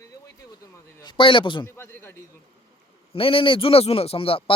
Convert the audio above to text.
पहिल्यापासून. नाही नाही नाही, जुनं जुनं समजा.